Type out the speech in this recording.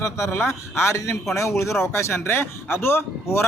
ಇರ್ತಾರಲ್ಲ, ಆ ರೀತಿ ನಿಮ್ಮ ಕೊನೆ ಉಳಿದಿರೋ ಅವಕಾಶ ಅಂದರೆ ಅದು. ಹೋರಾ.